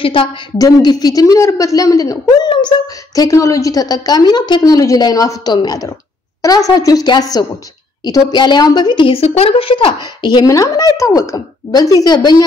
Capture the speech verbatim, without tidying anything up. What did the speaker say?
በሽታ፣ ደም ግፊት የሚኖርበት ለምንድን ነው? ሁሉም ሰው ቴክኖሎጂ ተጠቃሚ ነው። ቴክኖሎጂ ላይ ነው አፍጦ የሚያድረው። ራሳችሁ እስኪ ያስቡት። ኢትዮጵያ ላይ አሁን በፊት ይሄ ስኳር በሽታ ይሄ ምናምን አይታወቅም። በዚህ በእኛ።